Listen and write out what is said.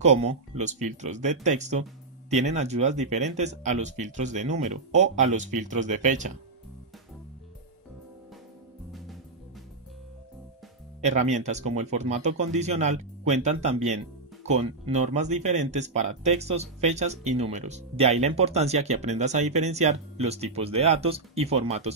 como los filtros de texto tienen ayudas diferentes a los filtros de número o a los filtros de fecha. Herramientas como el formato condicional cuentan también con normas diferentes para textos, fechas y números. De ahí la importancia que aprendas a diferenciar los tipos de datos y formatos.